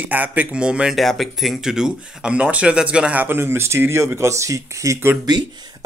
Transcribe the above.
Epic moment, epic thing to do. I'm not sure if that's gonna happen with Mysterio, because he could be.